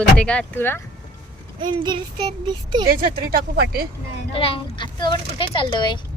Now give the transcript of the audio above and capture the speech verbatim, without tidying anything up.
बोलते का तुला? उंदीर दिसते. ते छत्री टाकू पाटे. आता आपण कुठे चाललोय?